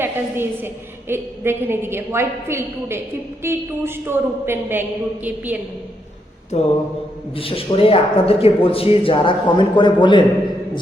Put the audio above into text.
Status দিয়েছে। এই দেখেন এদিকে, Whitefield today 52 store open Bangalore KPN। তো বিশেষ করে আপনাদেরকে বলছি, যারা কমেন্ট করে বলেন।